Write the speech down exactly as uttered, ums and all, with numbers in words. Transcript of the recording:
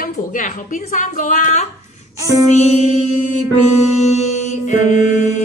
音符嘅，學邊三個啊？C B A。